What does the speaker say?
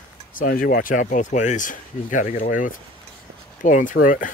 As long as you watch out both ways, you can kind of get away with blowing through it.